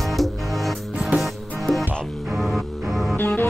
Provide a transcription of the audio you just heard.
(no speech)